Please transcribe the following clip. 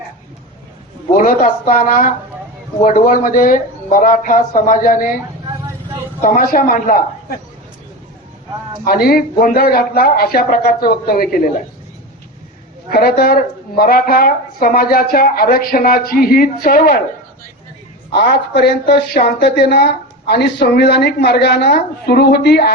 बोलत असताना वडवळमध्ये मराठा समाजाने तमाशा मांडला आणि गोंधळ घातला अशा प्रकारचं वक्तव्य केलेलं आहे. खरं तर मराठा समाजाच्या आरक्षणाची ही चळवळ आजपर्यंत शांततेनं आणि संविधानिक मार्गानं सुरू होती.